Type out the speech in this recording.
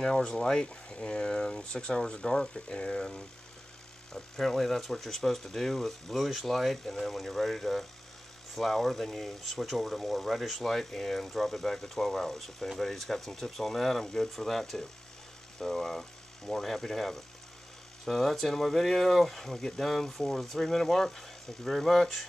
Hours of light and 6 hours of dark, and apparently that's what you're supposed to do with bluish light, and then when you're ready to flower, then you switch over to more reddish light and drop it back to 12 hours. If anybody's got some tips on that, I'm good for that too. So more than happy to have it. So that's the end of my video. I'll get done before the 3-minute mark. Thank you very much.